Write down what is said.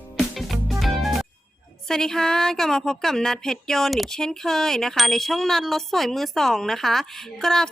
สวัสดีค่ะกลับมาพบกับนัดเพชรยนต์อีกเช่นเคยนะคะ ในช่องนัดรถสวยมือสองนะคะกราบ